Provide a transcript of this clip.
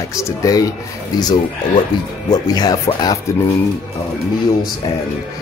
Today, these are what we have for afternoon meals and